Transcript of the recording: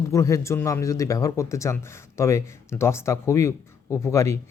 গ্রহের জন্য আপনি যদি ব্যবহার করতে চান তবে দস্তা খুবই উপকারী।